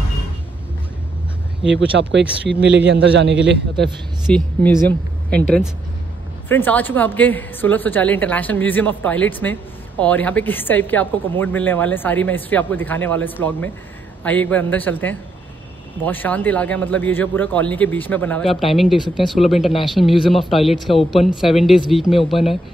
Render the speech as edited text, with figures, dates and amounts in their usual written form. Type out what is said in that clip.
ये कुछ आपको एक स्ट्रीट मिलेगी अंदर जाने के लिए, सी museum entrance. Friends आ चुका हूँ आपके सुलभ शौचालय international museum of toilets में, और यहाँ पे किस टाइप के आपको कमोड मिलने वाले हैं सारी मैं हिस्ट्री आपको दिखाने वाला हूँ इस व्लॉग में। आइए एक बार अंदर चलते हैं। बहुत शांत इलाका है, मतलब ये जो पूरा कॉलोनी के बीच में बना हुआ है। आप टाइमिंग देख सकते हैं, सुलभ international museum of toilets का open 7 days week में ओपन है।